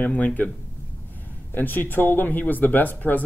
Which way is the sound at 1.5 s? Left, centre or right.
Left.